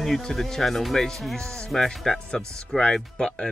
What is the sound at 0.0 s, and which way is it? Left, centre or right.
Speech, centre.